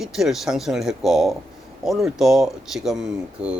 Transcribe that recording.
이틀 상승을 했고 오늘도 지금 그